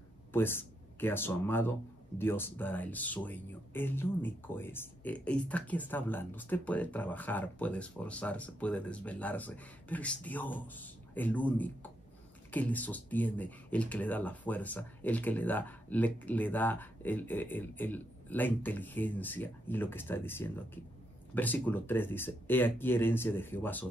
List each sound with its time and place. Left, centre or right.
0.3 s speech: centre